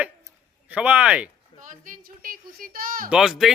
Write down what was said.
সবাই। 10 দিন ছুটি, খুশি তো? 10 দিন।